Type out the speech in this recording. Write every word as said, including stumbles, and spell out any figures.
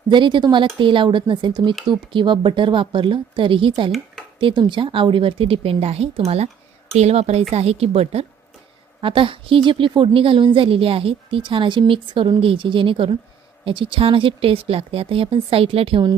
जरी ते तुम्हाला तेल आवडत नसेल, तुम्ही तूप किंवा बटर वापरलं तरीही चालेल, ते तुमच्या आवडीवरती डिपेंड आहे, तुम्हाला तेल वापरायचं आहे की बटर. आता ही जी आपली फोडणी घालून झालेली आहे ती छान अशी मिक्स करून घ्यायची, जेणेकरून याची छान अशी टेस्ट लागते. आता हे आपण साईडला ठेवून.